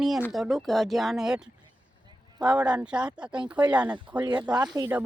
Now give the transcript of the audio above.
એમ તો ડૂકે હજી આને હેઠ પાવડાને ચાહતા કંઈ ખોલ્યા નથી, ખોલીએ તો હાથી.